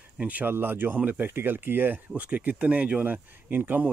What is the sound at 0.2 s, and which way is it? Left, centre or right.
Speech, right.